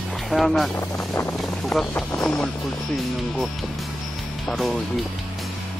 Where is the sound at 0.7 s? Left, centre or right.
Left.